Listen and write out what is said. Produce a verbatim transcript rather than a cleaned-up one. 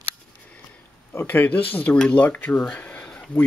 Okay, this is the reluctor we